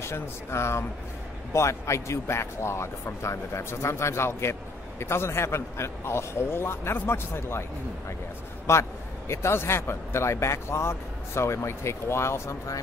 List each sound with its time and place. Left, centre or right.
0.1 s a man's voice: left
8.7 s a man's voice: left